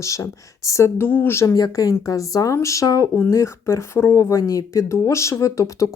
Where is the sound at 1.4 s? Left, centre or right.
Left.